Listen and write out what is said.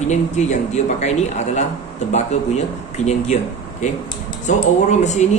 Pinion gear yang dia pakai ni adalah tembaga punya pinion gear. Okay. So overall mesin ini.